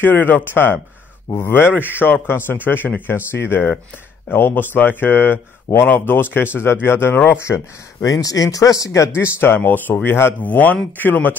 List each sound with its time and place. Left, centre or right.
0.0 s speech: left
7.4 s speech: left
8.1 s speech: left